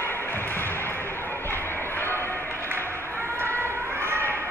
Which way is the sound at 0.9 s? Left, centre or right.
Left.